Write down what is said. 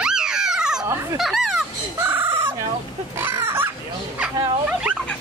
Help. Help.